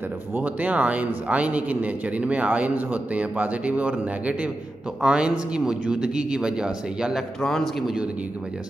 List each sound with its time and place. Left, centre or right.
0.4 s a man's voice: right
7.4 s a man's voice: centre
7.8 s speech: centre